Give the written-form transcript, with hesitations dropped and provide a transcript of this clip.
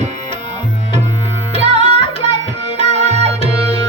या।